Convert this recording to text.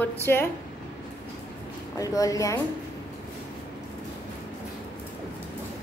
Kotse. Olgollyang.